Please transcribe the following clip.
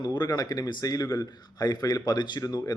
നൂറുകണക്കിന് മിസൈലുകൾ ഹൈഫയിൽ പതിച്ചിരുന്നു.